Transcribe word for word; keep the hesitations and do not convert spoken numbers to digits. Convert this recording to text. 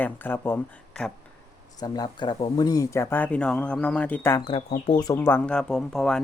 มครับผมครับ สำหรับครับผมมื้อนี้จะพาพี่น้องนะครับเนาะมาติดตามครับของปู่สมหวังครับผมเพราะว่า